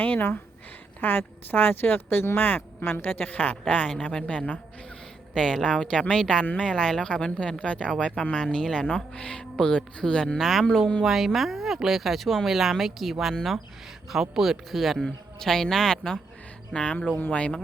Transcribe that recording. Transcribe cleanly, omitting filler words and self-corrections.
เนาะ ถ้าเชือกตึงมากมันก็จะขาดได้นะเพื่อนๆเนาะ แต่เราจะไม่ดันไม่อะไรแล้วค่ะเพื่อนๆก็จะเอาไว้ประมาณนี้แหละเนาะเปิดเขื่อนน้ำลงไวมากเลยค่ะ ช่วงเวลาไม่กี่วันเนาะเขาเปิดเขื่อนชัยนาทเนาะ น้ำลงไว